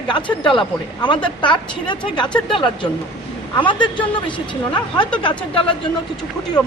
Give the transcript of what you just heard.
গাছের ডালা পড়ে আমাদের তার ছিঁড়েছে গাছের ডালার জন্য, আমাদের জন্য বেশি ছিল না, হয়তো গাছের ডালার জন্য কিছু খুঁটিও।